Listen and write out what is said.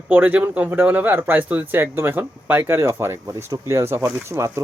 পরে যেমন কমফোর্টেবল হবে, আর প্রাইস তো দিচ্ছে একদম এখন পাইকারি অফার, একবার stock clearance offer দিচ্ছি মাত্র।